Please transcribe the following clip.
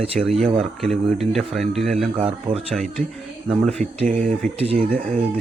ചെറിയ വർക്കിൽ വീടിന്റെ ഫ്രണ്ടിലെല്ലാം കാർ പോർച്ചായിട്ട് നമ്മൾ ഫിറ്റ് ചെയ്ത്.